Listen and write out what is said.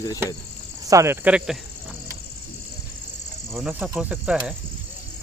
शायद। 8.5 करेक्ट है। घोना साहब हो सकता है।